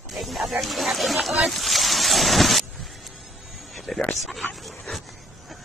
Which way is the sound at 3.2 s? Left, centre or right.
Centre.